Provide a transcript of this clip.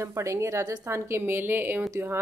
हम पढ़ेंगे राजस्थान के मेले एवं त्योहार।